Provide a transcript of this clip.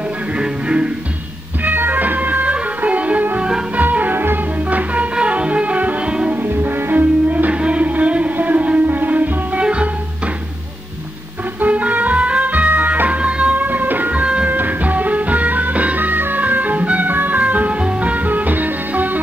(no speech)